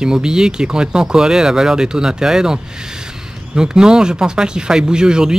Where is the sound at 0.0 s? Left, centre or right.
Centre.